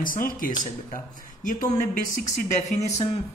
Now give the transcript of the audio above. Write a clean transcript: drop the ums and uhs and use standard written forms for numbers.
Case है बेटा। ये तो हमने बेसिक सी डेफिनेशन।